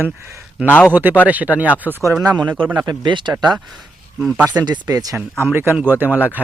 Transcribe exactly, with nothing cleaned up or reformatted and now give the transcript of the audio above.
নাও হতে পারে, সেটা নিয়ে আফসোস করবেন না, মনে করবেন আপনি বেস্ট একটা পার্সেন্টেজ পেয়েছেন। American Guatemala.